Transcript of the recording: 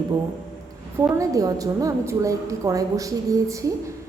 ফোড়নে দেওয়ার জন্য আমি চুলায় একটি কড়াই বসিয়ে দিয়েছি।